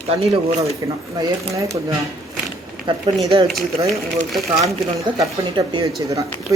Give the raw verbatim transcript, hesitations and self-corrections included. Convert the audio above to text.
தண்ணியில் ஊற வைக்கணும். நான் ஏற்கனவே கொஞ்சம் கட் பண்ணி தான் வச்சுருக்கிறேன். உங்கள்கிட்ட காமிக்கணும்னு தான் கட் பண்ணிவிட்டு அப்படியே வச்சுக்கிறேன். இப்போ.